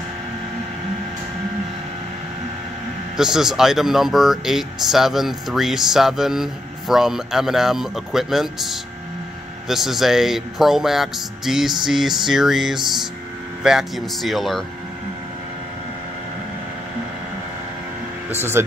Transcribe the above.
This is item number 8737 from M&M Equipment. This is a ProMaxx DC series vacuum sealer. This is a